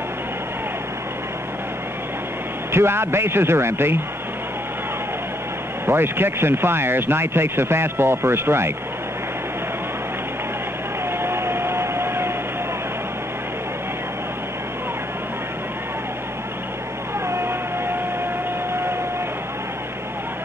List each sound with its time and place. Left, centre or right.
2.7 s speech: right
5.9 s speech: right
11.1 s vehicle: right
17.3 s a sound: right
18.7 s vehicle: right